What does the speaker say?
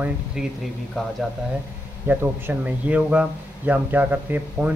0.33 भी कहा जाता है। या तो ऑप्शन में ये होगा या हम क्या करते हैं?